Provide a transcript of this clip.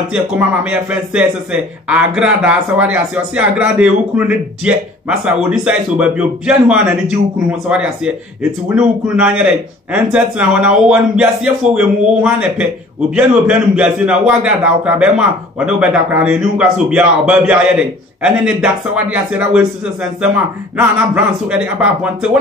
Abɔnten kɔma maame yɛ fɛn sɛ Agradaa, sɛ wade aseɛ. Ɔse Agradaa, wo kunu ne deɛ masa wɔdi size wɔ baabi obia ne hɔ a n'ani gye wo kunu ho, sɛ wade aseɛ. Eti wo ne wo kunu no anyɛ dɛ ɛntɛtena hɔ na wɔwɔ animguaseɛfoɔ wɔ mu wo ho anɛpɛ obia ne opɛ animguaseɛ na wo Agradaa wo kora bɛrima a wɔde wo bɛda koraa na ɛni wo kwa sɛ obiara ɔbaa biara yɛ dɛ ɛne ne da, sɛ wade aseɛ. Na wɔasi sɛ nsɛm a na Nana Brown so ɛde aba abɔnten.